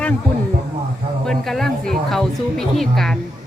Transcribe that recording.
างคุณ เพิ่นกำลังสิเข้าสู่พิธีการ